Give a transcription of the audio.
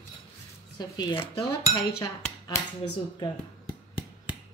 Să fie tot. Aici ați văzut că